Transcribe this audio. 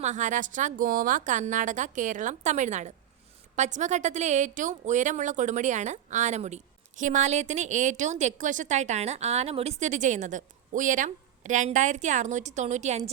മഹാരാഷ്ട്ര, ഗോവ, കർണാടക, കേരളം, തമിഴ്നാട്. പശ്ചിമഘട്ടത്തിലെ ഏറ്റവും ഉയരമുള്ള കൊടുമുടിയാണ് ആനമുടി. ഹിമാലയത്തിന് ഏറ്റവും തെക്കുവശത്തായിട്ടാണ് ആനമുടി സ്ഥിതി ചെയ്യുന്നത്. ഉയരം 2695.